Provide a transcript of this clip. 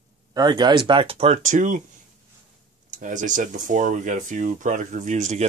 Alright guys, back to part two. As I said before, we've got a few product reviews to get